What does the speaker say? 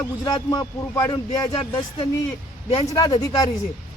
ગુજરાતમાં પૂરું પાડ્યું. 2010ની બેન્ચના જ અધિકારી છે.